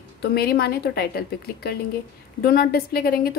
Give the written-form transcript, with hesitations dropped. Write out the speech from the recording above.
तो मेरी माने तो टाइटल पे क्लिक कर लेंगे, do not display करेंगे तो।